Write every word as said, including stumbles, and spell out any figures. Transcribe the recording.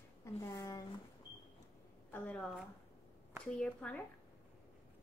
And then a little two-year planner.